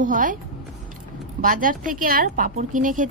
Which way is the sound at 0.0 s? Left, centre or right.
Right.